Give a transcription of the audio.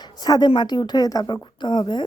ছাদে মাটি উঠে তারপর করতে হবে।